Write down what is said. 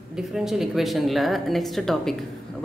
Differential இக்குவேஷனில் next topic.